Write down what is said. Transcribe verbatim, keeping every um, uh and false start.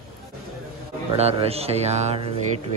बड़ा रश है यार, वेट।